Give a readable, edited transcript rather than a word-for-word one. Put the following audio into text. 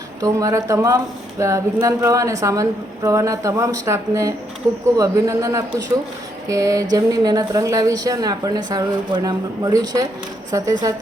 તો હું મારા તમામ વિજ્ઞાન પ્રવાહ અને સામાન્ય પ્રવાહના તમામ સ્ટાફને ખૂબ ખૂબ અભિનંદન આપું છું કે જેમની મહેનત રંગ લાવી છે અને આપણને સારું એવું પરિણામ મળ્યું છે. સાથે સાથે.